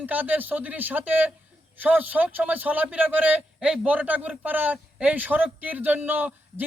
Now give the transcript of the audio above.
কাদের চৌধুরীর সাথে সব সময় চলাফেরা করে এই বড়ঠাকুর পাড়ার এই সড়কটির জন্য।